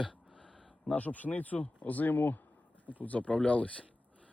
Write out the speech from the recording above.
Нашу пшеницю озиму тут заправлялись.